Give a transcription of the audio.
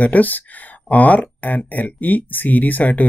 That is R and L. ഈ series ആയിട്ട്.